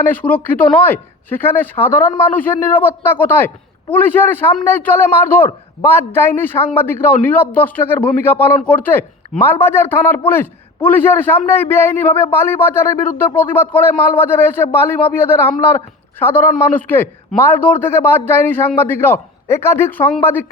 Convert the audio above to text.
সুরক্ষিত নয়, সেখানে সাধারণ মানুষের নিরাপত্তা কোথায়? পুলিশের সামনেই চলে মারধর, বাদ যায়নি সাংবাদিকরাও। নীরব দর্শকের ভূমিকা পালন করছে মালবাজার থানার পুলিশ। পুলিশের সামনেই বেআইনিভাবে বালি পাচারের বিরুদ্ধে প্রতিবাদ করে মালবাজারে এসে বালি মাফিয়াদের হামলার সাধারণ মানুষকে মারধর থেকে বাদ যায়নি সাংবাদিকরাও। একাধিক সাংবাদিক।